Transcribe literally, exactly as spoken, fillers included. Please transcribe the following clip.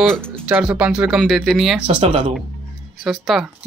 चार सौ पाँच सौ से कम देते नहीं है। सस्ता बता दो। सस्ता।